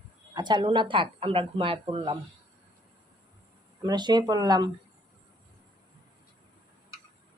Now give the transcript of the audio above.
আচ্ছা লুনা থাক, আমরা ঘুমায় পড়লাম, আমরা শুয়ে পড়লাম।